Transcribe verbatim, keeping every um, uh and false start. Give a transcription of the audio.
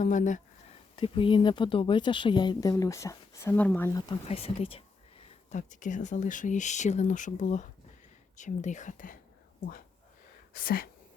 На мене, типу, їй не подобається, що я й дивлюся. Все нормально, там хай сидить. Так, тільки залишу їй щілину, щоб було чим дихати. О, все.